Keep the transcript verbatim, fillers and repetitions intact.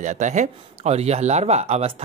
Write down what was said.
जाता है और यह लार्वा अवस्था।